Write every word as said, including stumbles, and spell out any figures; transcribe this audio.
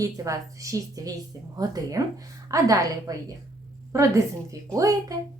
У вас шість-вісім годин, а далі ви їх продезінфікуєте.